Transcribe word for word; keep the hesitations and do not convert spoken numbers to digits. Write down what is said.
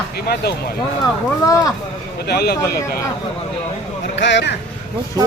એ માધવ માલ. બોલો બોલો. બધા અલગ અલગ અલગ. શું?